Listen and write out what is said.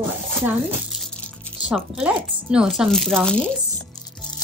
Some chocolates, no, some brownies.